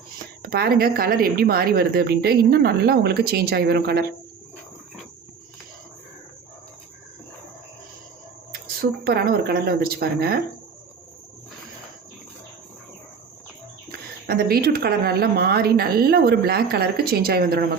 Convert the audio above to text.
இப்போ பாருங்கள் கலர் எப்படி மாறி வருது அப்படின்ட்டு. இன்னும் நல்லா உங்களுக்கு சேஞ்ச் ஆகி வரும் கலர். சூப்பரான ஒரு கலரில் வந்துருச்சு பாருங்கள். அந்த பீட்ரூட் கலர் நல்லா மாறி நல்ல ஒரு பிளாக் கலருக்கு சேஞ்ச் ஆகி வந்துடும் நமக்கு.